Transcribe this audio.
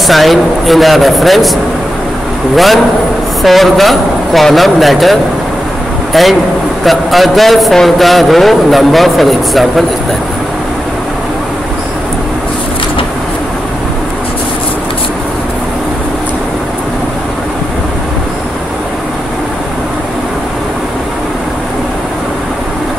Sign in a reference, one for the column letter and the other for the row number, for example, is that.